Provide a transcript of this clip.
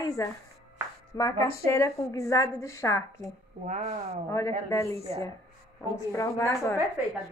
Isa, macaxeira com guisado de charque. Uau! Olha que delícia. Vamos provar agora. Perfeita.